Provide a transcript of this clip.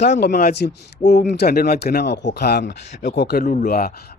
Cha, ngoma ngathi uMthandeni wagcina angakhokhanga, ekhokhela ulwa.